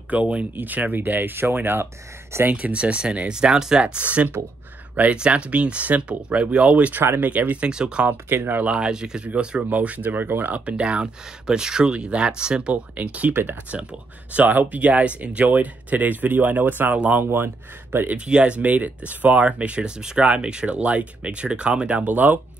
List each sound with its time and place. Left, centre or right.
0.1 s speech: right
2.5 s speech: right
4.0 s speech: right
7.7 s speech: centre; by 10.5 s right
10.5 s speech: right
13.3 s speech: right
14.3 s speech: right
18.0 s speech: right